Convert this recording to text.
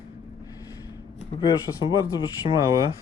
Po pierwsze, są bardzo wytrzymałe.